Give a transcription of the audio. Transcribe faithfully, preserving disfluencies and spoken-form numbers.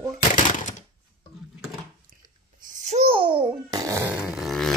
So.